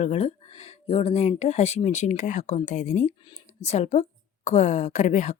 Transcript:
7-8 ಹಸಿಮೆಣ್ಸಿನ್ಕಾಯಿ ಹಾಕ್ಕೊತಾ ಇದ್ದೀನಿ. ಸ್ವಲ್ಪ ಕರಿಬೇವು.